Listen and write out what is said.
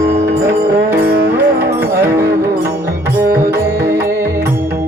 नको अडवू नको रे.